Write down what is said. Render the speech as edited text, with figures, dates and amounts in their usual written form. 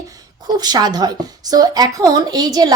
খুব স্বাদ হয়। সো এখন এই যে